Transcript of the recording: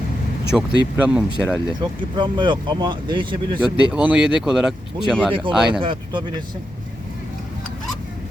Çok da yıpranmamış herhalde. Çok yıpranma yok ama değişebilirsin. Yok, onu yedek olarak tutacağım Bunu yedek abi. Aynen. olarak tutabilirsin.